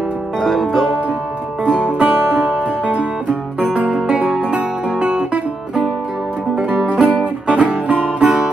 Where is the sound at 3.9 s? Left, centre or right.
Right.